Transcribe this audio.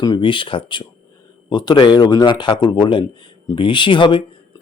তুমি বিষ খাচ্ছ। উত্তরে রবীন্দ্রনাথ ঠাকুর বললেন, বিষই হবে।